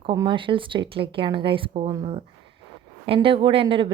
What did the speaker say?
Commercial സ്ട്രീറ്റിലേക്കാണ് guys പോകുന്നത്. എന്റെ കൂടെ എന്റെ ഒരു